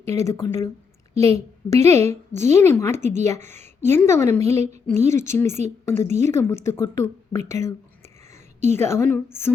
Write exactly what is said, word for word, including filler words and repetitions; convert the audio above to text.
ಎಳೆದುಕೊಂಡಳು. ಲೇ ಬಿಡೆ, ಏನೇ ಮಾಡ್ತಿದ್ದೀಯಾ ಎಂದವನ ಮೇಲೆ ನೀರು ಚಿಮ್ಮಿಸಿ ಒಂದು ದೀರ್ಘ ಮುತ್ತು ಕೊಟ್ಟು ಬಿಟ್ಟಳು. ಈಗ ಅವನು.